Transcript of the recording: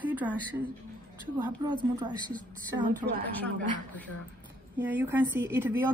可以转摄，这个我还不知道怎么转摄像头。在上边不是？ Yeah, you can see it will.